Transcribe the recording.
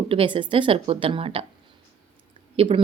కుట్టు వేసేస్తే సరిపోద్ది అనమాట. ఇప్పుడు.